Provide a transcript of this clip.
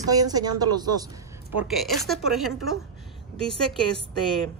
Estoy enseñando los dos, porque este, por ejemplo, dice que